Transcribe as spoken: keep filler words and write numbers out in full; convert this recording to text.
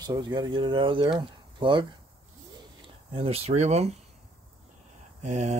So he's got to get it out of there. Plug. And there's three of them. And